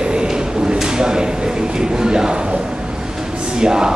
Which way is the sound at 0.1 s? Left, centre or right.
Right.